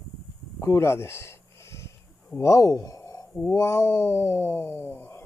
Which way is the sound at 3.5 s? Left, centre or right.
Left.